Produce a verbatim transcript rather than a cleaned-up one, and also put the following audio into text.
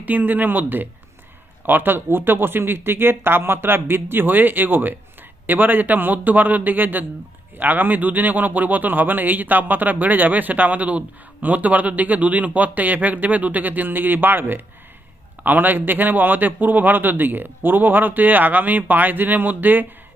তিন দিনের মধ্যে অর্থাৎ উত্তর পশ্চিম দিক থেকে তাপমাত্রা বৃদ্ধি হয়ে এগোবে। এবারে যেটা মধ্য ভারতের দিকে আগামী দুদিনে কোনো পরিবর্তন হবে না, এই যে তাপমাত্রা বেড়ে যাবে সেটা আমাদের মধ্য ভারতের দিকে দুদিন পর থেকে এফেক্ট দেবে, দু থেকে তিন ডিগ্রি বাড়বে। আমরা দেখে নেব আমাদের পূর্ব ভারতের দিকে। পূর্ব ভারতে আগামী পাঁচ দিনের মধ্যে।